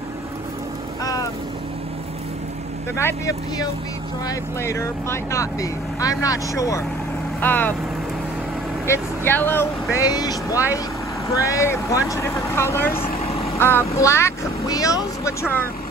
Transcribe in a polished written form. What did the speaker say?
There might be a POV drive later, might not be. I'm not sure. It's yellow, beige, white, gray, a bunch of different colors. Black wheels, which are